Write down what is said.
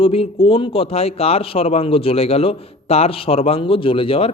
কোন কথায় কার সর্বাঙ্গ জ্বলে গেল? তার সর্বাঙ্গ জ্বলে যাওয়ার।